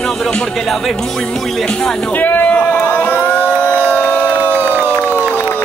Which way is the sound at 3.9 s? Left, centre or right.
Left.